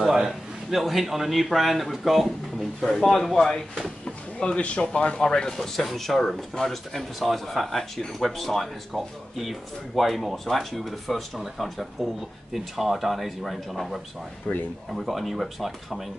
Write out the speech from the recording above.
Little hint on a new brand that we've got coming through. By the way, although this shop I reckon has got 7 showrooms, can I just emphasise the fact actually the website has got way more. So actually we were the first store in the country to have all the entire Dainese range on our website. Brilliant. And we've got a new website coming